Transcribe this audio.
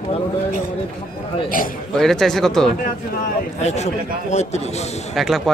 এটা চাইছে কত? 135। 1 লাখ।